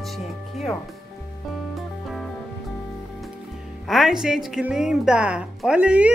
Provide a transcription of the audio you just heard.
Aqui, ó. Ai, gente, que linda! Olha.